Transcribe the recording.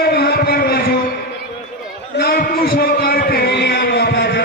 वहाँ पर मौजूद नॉर्थ soccer pavilion.